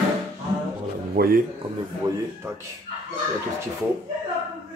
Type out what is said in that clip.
Voilà, vous voyez, comme vous voyez, tac, il y a tout ce qu'il faut.